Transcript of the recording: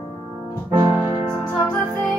Sometimes I think.